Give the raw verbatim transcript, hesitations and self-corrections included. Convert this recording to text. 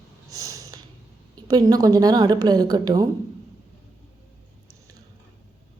இப்போ இன்னும் கொஞ்ச நேரம் அடுப்பில் இருக்கட்டும்.